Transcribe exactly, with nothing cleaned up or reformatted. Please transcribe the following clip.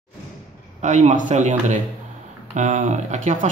Aí, Marcelo e André, ah, aqui a faixa.